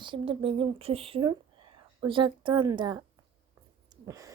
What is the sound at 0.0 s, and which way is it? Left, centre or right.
A woman's voice, right.